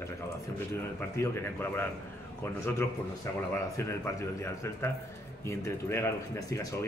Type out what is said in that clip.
La recaudación que tuvieron en el partido, querían colaborar con nosotros por nuestra colaboración en el partido del Día del Celta, y entre Turégano, Gimnástica Segovia.